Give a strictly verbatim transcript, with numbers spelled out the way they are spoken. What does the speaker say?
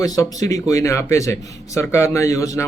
કોઈ સબસિડી કોઈને આપે છે સરકારના યોજના.